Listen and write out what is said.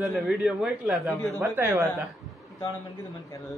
એટલે વિડીયો મોકલ્યા હતા, બતાવ્યા હતા. તો મને કીધું, મને.